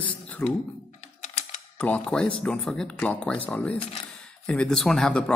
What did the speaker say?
Through clockwise, don't forget clockwise always. Anyway, this won't have the problem.